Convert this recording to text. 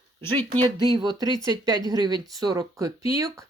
Житнє диво 35 гривень 40 копійок.